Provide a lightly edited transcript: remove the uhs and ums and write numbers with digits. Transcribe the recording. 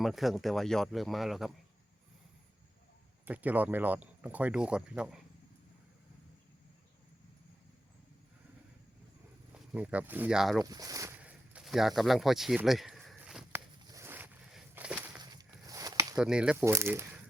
มันเครื่องแต่ว่ายอดเริ่มมาแล้วครับ จะรอดไม่รอดต้องค่อยดูก่อนพี่น้อง นี่ครับยารก ยากำลังพอฉีดเลย ต้นนี้และป่วย